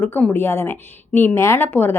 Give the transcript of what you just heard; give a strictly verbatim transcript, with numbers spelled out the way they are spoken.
பொறுக்க முடியாதவன். நீ மேலே போகிறத.